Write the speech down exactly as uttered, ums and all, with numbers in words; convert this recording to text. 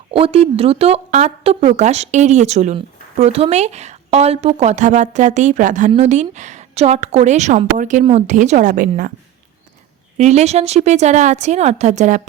অতি দ্রুত আত্মপ্রকাশ এড়িয়ে চলুন। প্রথমে অল্প কথাবার্তাতেই প্রাধান্য দিন, চট করে সম্পর্কের মধ্যে জড়াবেন না। রিলেশনশিপে যারা আছেন, অর্থাৎ যারা।